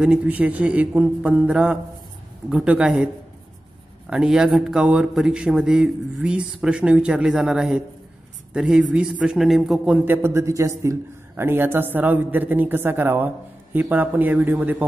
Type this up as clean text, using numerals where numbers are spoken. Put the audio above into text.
गणित विषयाचे एकूण 15 घटक आहेत आणि या घटकावर परीक्षेमध्ये 20 प्रश्न विचारले जाणार आहेत. तर हे 20 प्रश्न नेमकं कोणत्या पद्धतीचे असतील आणि याचा सराव विद्यार्थ्यांनी कसा करावा हे पण आपण या व्हिडिओमध्ये पाहू.